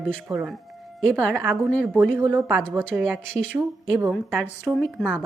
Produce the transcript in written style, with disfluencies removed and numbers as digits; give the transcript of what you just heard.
বিস্ফোরণ। এবার আগুনের বলি হলো 5 বছরের এক শিশু এবং তার শ্রমিক মা।